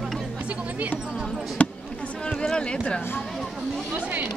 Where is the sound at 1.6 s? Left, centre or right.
Left.